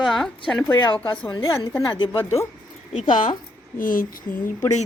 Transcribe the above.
చనిపోయే అవకాశం ఉంది, అందుకని అది ఇవ్వద్దు. ఇక ఇప్పుడు.